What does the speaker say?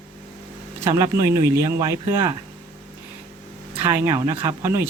สำหรับหนุ่ยหนุ่ยเลี้ยงไว้เพื่อ คลายเหงานะครับ เพราะหนุ่ย